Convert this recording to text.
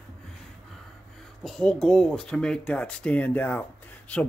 The whole goal is to make that stand out. So